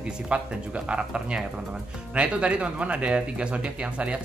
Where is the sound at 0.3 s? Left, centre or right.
Centre.